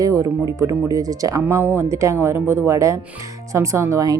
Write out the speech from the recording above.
ஒரு மூடி போட்டு மூடி வச்சிச்சு. அம்மாவும் வந்துட்டாங்க. வரும்போது வடை சம்சா வந்து வாங்கிட்டு.